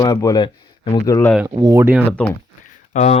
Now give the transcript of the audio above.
പോലെ നമുക്കുള്ള ഓടി നടത്തവും.